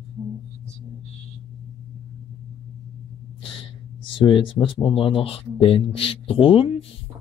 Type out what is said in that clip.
So, jetzt müssen wir mal noch den Strom.